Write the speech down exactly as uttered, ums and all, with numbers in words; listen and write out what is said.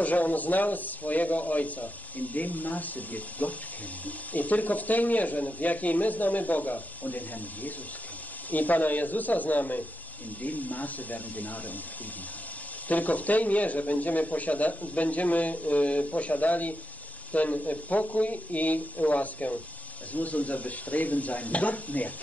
Że on znał swojego Ojca. In dem Maße wir Gott kennen I tylko w tej mierze, w jakiej my znamy Boga und den Herrn Jesus kennen, i Pana Jezusa znamy, in dem Maße werden wir Gnade und Frieden haben. Tylko w tej mierze będziemy, posiada- będziemy y, posiadali ten pokój i łaskę. Es muss unser Bestreben sein, Gott näher.